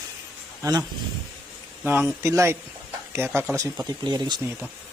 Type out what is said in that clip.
Ano? Ng taillight. Kaya kakalasin pati clearings nito.